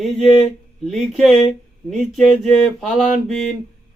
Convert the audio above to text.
নিজে লিখে নিচে যে ফালান বিন।